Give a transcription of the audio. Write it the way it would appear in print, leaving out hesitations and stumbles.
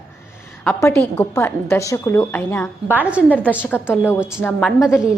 అప్పటి గొప్ప దర్శకులు అయిన బాలచందర్ దర్శకత్వంలో వచ్చిన మన్మథలీల.